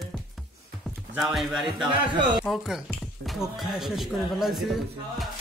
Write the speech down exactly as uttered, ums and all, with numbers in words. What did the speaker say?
জামাই বাড়ি দাওয়াত। ওকে, ও খায় শেষ করে ফেলাইছি।